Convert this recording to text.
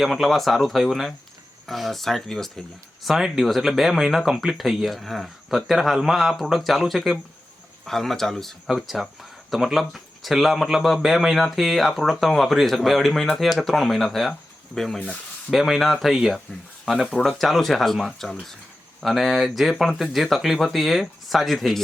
મતલબ આ સારું થયું ને? 60 દિવસ થઈ ગયા. 60 દિવસ એટલે 2 મહિના કમ્પ્લીટ થઈ ગયા. હા. તો અત્યારે હાલમાં આ પ્રોડક્ટ ચાલુ છે કે? હાલમાં ચાલુ છે. અચ્છા, તો મતલબ છેલ્લા મતલબ 2 મહિનાથી આ પ્રોડક્ટ તમે વાપરી રહ્યા છો? 2-2.5 મહિના થયા કે 3 મહિના થયા? 2 મહિના. 2 મહિના થઈ ગયા અને પ્રોડક્ટ ચાલુ છે હાલમાં? ચાલુ છે. અને જે પણ જે તકલીફ હતી એ સાજી થઈ ગઈ.